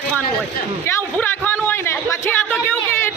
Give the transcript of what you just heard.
રાખવાનું હોય, ત્યાં ઊભું રાખવાનું હોય ને. પછી આ તો કેવું કે.